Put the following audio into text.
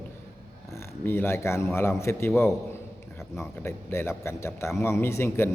มีรายการหมอลำเฟสติวัลนะครับน้องก็ได้รับการจับตามองมีซิงเกิล